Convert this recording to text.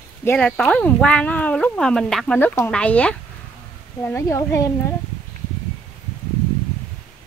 Vậy là tối hôm qua nó lúc mà mình đặt mà nước còn đầy á là nó vô thêm nữa đó.